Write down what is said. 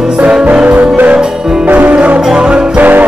That number you don't wanna call.